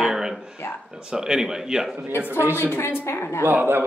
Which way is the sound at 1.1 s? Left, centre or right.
Centre.